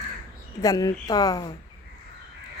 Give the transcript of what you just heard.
ఇదంతా.